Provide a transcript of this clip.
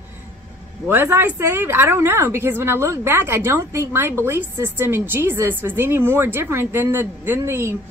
Was I saved? I don't know, because when I look back, I don't think my belief system in Jesus was any more different than the